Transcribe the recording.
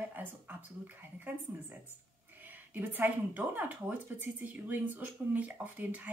Also absolut keine Grenzen gesetzt. Die Bezeichnung Donut Holes bezieht sich übrigens ursprünglich auf den Teil